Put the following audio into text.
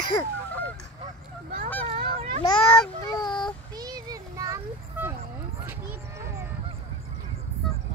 বাবু। Speed নামছে, speed.